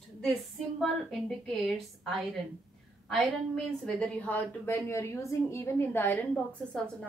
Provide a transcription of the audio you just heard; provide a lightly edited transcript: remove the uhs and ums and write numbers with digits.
This symbol indicates iron. Iron means whether you have to, when you are using even in the iron boxes also.